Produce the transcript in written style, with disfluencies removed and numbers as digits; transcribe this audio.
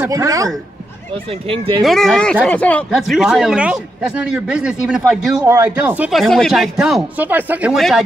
Woman out? Listen, King David. No. That's violence. That's none of your business, even if I do or I don't. So if I suck your dick, so if I suck your dick,